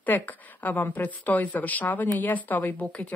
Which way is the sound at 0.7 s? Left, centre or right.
Left.